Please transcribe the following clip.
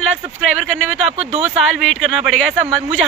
Lakh subscriber करने में तो आपको 2 साल वेट करना पड़ेगा। ऐसा मुझे।